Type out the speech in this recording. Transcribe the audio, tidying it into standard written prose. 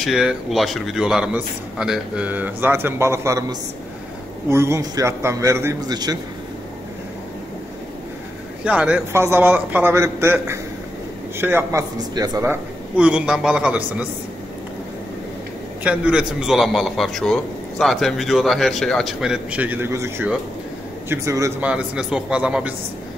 Kişiye ulaşır videolarımız. Hani zaten balıklarımız uygun fiyattan verdiğimiz için yani fazla para verip de şey yapmazsınız piyasada. Uygundan balık alırsınız. Kendi üretimimiz olan balıklar çoğu. Zaten videoda her şey açık ve net bir şekilde gözüküyor. Kimse üretimhanesine sokmaz ama biz